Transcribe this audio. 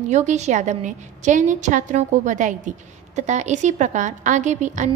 योगेश यादव ने चयनित छात्रों को बधाई दी तथा इसी प्रकार आगे भी अन्य।